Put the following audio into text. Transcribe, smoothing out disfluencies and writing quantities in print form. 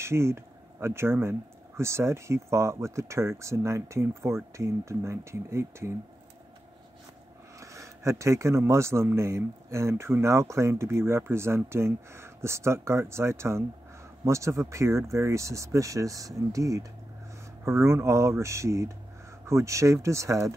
Rashid, a German, who said he fought with the Turks in 1914 to 1918, had taken a Muslim name and who now claimed to be representing the Stuttgart Zeitung, must have appeared very suspicious indeed. Harun al-Rashid, who had shaved his head,